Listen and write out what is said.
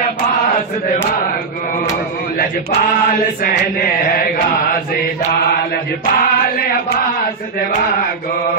عباس دے وانگوں۔ لجپال صحن ہے غازی دا، لجپال عباس دے وانگوں۔